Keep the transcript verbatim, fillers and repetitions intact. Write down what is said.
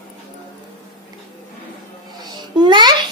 Next.